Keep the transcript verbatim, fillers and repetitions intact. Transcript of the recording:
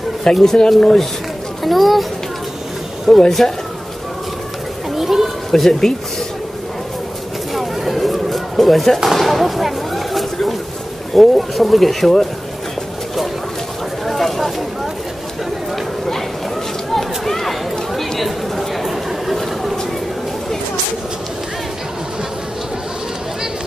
Things in her nose. I know. What was it? An earring. Was it beads? No. What was it? Oh, somebody got shot.